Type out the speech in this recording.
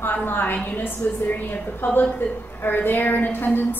Online. Eunice, was there any of the public that are there in attendance?